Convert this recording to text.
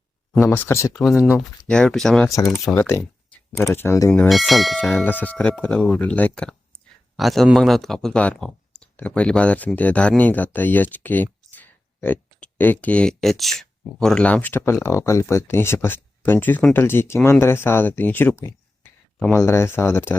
नमस्कार शेतकरी बंधूंनो, या यूट्यूब चॅनलला सगळ्यांचं स्वागत आहे. जर चॅनल तुम्ही नवीन असाल तर चॅनलला सबस्क्राईब करा, व्हिडिओ लाईक करा. आज आपण बघणार आहोत कापूस बाजार भाव. तर पहिली बाजार समिती आहे धारणी, जात HK HAKH 4 लांब स्टपल अवकाळी 325 क्विंटलची किमान दर आहे 6300 रुपये, कमाल दर आहे 6400.